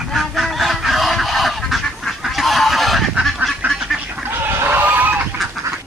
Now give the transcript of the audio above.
যা, যা, যা, যা।